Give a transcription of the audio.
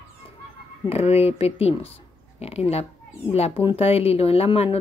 Repetimos, en la punta del hilo en la mano.